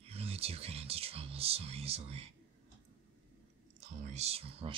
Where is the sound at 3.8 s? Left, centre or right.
Right.